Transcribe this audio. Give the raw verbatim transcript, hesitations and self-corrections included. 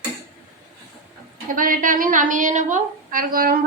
এবার এটা আমি নামিয়ে নেব আর গরম।